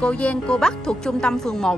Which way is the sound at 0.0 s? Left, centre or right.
Centre.